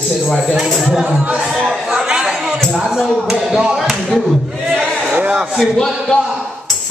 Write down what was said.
Sitting right there on the corner. But I know what God can do. Yeah. See what God.